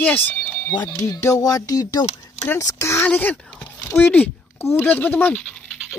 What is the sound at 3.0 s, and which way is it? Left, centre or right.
Speech, left.